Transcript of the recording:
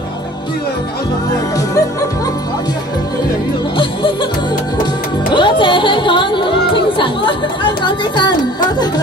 呢個又搞錯，嗰個又搞錯，多謝香港精神，香港精神，多謝。